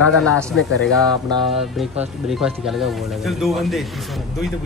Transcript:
Radha last में करेगा अपना ब्रेकफास्ट, ब्रेकफास्ट निकालेगा वो वाला। चल दो बंदे, दो ही तो।